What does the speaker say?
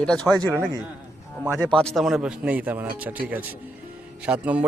এটা 6 ছিল নাকি? মাঝে 5 তার মানে নেই তার মানে। আচ্ছা ঠিক আছে, 7 নম্বর।